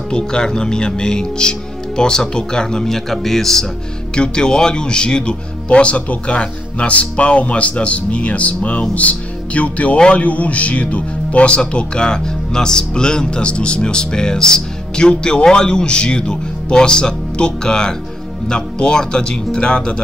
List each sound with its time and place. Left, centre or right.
0.1 s speech: centre
4.1 s speech: left